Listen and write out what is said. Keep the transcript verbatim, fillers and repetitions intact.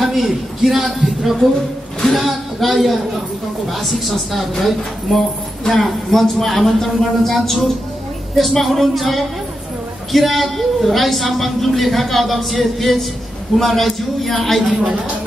हामी किराँतभित्रको किराँत राई हङकङको भाषिक संस्थाहरूलाई म यहाँ मञ्चमा आमन्त्रण गर्न चाहन्छु। यसमा हुनुहुन्छ किराँत राई साम्पाङ जुमलेखाका अध्यक्ष तेज कुमार राईज्यू, यहाँ आइदिनु होला।